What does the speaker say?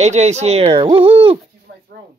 AJ's here. Woohoo!